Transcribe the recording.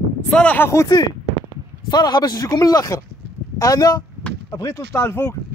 صراحة خوتي، صراحة باش نجيكم من الآخر، أنا بغيت نطلع الفوق.